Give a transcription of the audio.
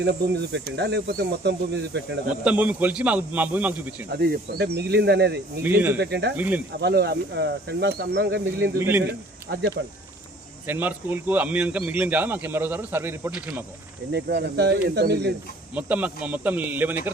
భూమి చూపెట్టిండా లేకపోతే మొత్తం భూమి చూపెట్టిండా? మొత్తం భూమి కొలిచి మా భూమి మాకు చూపించింది. అది చెప్పండి. అంటే మిగిలింది అనేది మిగిలింది చూపెట్టిండా? మిగిలింది. వాళ్ళు సెంట్ మార్క్స్ అమ్మంగా మిగిలింది మిగిలింది. చూపెట్టిండా? అది చెప్పండి. Saint mark school కు అమ్మినాక మిగిలింది జాగా మాకు MRO sir survey రిపోర్ట్లు ఇచ్చింది మాకు. ఎన్ని ఎకరాలు? ఎంత మిగిలింది? మొత్తం మాకు మొత్తం 11 ఎకర్స్.